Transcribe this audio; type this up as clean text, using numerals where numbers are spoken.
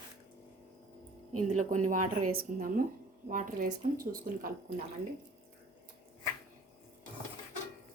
ఇందులో కొన్ని వాటర్ వేసుకుందాము. వాటర్ వేసుకుని చూసుకుని కలుపుకుందామండి.